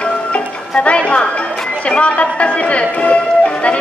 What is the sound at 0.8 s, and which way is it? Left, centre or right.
Speech, left.